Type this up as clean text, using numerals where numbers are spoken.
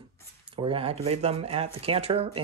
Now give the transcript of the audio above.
We're going to activate them at the canter.